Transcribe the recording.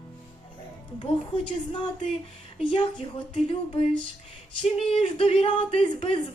Бог хоче знати, як його ти любиш, чи вмієш довірятись без.